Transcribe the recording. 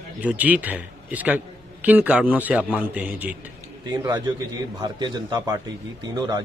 जो जीत है, इसका किन कारणों से आप मानते हैं जीत? तीन राज्यों की जीत भारतीय जनता पार्टी की, तीनों राज्यों।